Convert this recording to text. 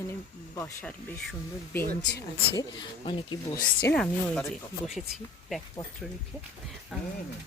এখানে বসার বেশ সুন্দর বেঞ্চ আছে, অনেকে বসছেন, আমিও ওই যে বসেছি ব্যাগপত্র রেখে।